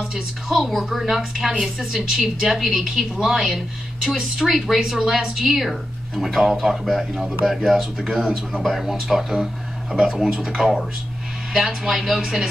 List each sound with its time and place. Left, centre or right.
0.1 s a woman's voice: centre
8.1 s a woman's voice: centre
8.6 s a woman's voice: centre